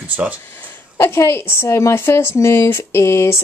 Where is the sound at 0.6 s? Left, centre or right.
Left.